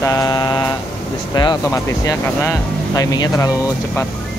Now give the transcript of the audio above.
Kita di setel otomatisnya karena timingnya terlalu cepat.